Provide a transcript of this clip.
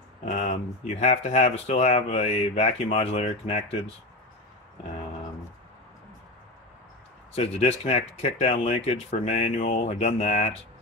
You have to still have a vacuum modulator connected. It says to disconnect kickdown linkage for manual. I've done that.